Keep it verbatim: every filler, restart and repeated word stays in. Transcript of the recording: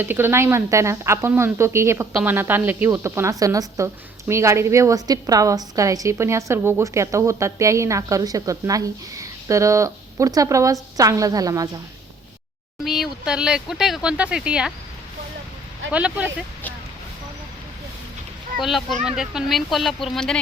तिकडं नाही म्हणताय ना, आपण म्हणतो की हे फक्त मनात आणलं की होतं, पण असं नसतं. मी गाडीत व्यवस्थित प्रवास करायची, पण ह्या सर्व गोष्टी आता होतात, त्याही नाकारू शकत नाही. तर अ, पुढचा प्रवास चांगला झाला माझा. मी उतरलोय. कुठे, कोणता सिटी या? कोल्हापूरच आहे. कोल्हापूरमध्ये, पण मेन कोल्हापूरमध्ये नाही.